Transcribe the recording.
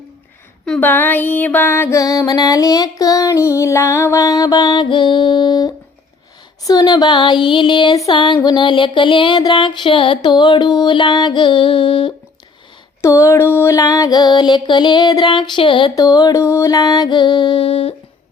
बाई बाग म्हणाले कणी लावा बाग. सुनबाईले सांगून लेकले द्राक्ष तोडू लाग. तोडू लाग लेकले द्राक्ष तोडू लाग.